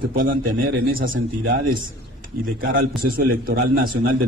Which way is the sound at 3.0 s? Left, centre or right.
Right.